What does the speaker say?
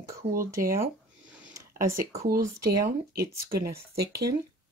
Cool down. As it cools down, it's going to thicken.